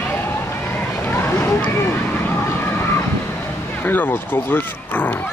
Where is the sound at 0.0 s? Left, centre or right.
Left.